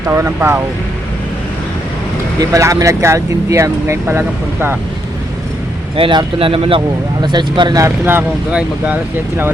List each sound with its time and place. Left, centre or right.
0.0 s speech: right
2.4 s speech: right
6.0 s speech: right
8.4 s speech: centre